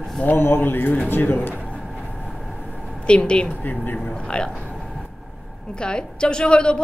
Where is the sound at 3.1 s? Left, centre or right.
Centre.